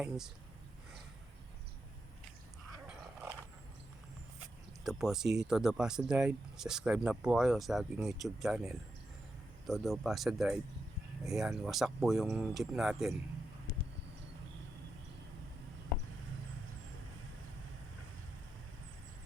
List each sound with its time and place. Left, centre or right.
4.8 s speech: centre